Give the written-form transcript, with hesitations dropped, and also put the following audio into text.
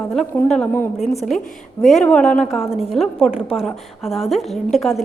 காதில் குண்டலமும் அப்படின்னு சொல்லி வேறுபாடான காதணிகளும் போட்டிருப்பாராம். அதாவது ரெண்டு காதுல.